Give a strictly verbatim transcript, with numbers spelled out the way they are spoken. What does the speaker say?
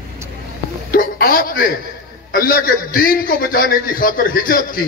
तो आपने अल्लाह के दीन को बचाने की खातर हिजरत की।